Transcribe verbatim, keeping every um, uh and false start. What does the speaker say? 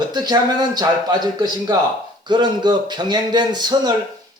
어떻게 하면은 잘 빠질 것인가, 그런 그 평행된 선을.